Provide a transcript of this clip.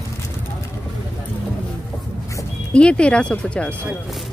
ये 1350 है।